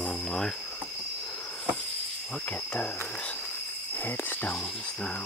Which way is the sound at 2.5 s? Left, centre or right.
Left.